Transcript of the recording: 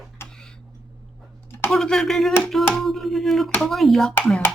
Burada falan yapmıyorum.